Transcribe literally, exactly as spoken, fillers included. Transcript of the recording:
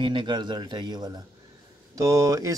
महीने का रिज़ल्ट है ये वाला। तो इस।